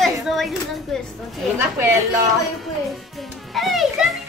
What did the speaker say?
Questo, voglio usare questo. Usa quello. Voglio questo. Ehi, dammi.